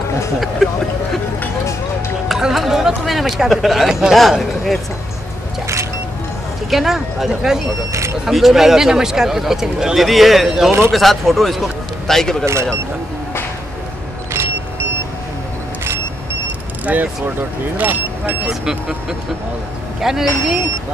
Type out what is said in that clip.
अब हम दोनों तुम्हें नमस्कार करते हैं, ठीक है ना मित्रा जी? हम दोनों इन्हें नमस्कार करके चलिए। दीदी ये दोनों के साथ फोटो, इसको ताई के बगल में आ जाओ। ये फोटो ठीक रहा। क्या नरेंद्र जी?